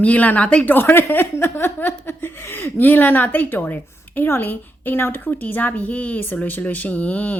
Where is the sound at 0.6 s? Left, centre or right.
Left.